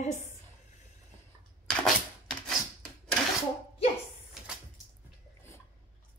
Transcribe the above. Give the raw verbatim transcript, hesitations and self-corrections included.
Yes. Yes.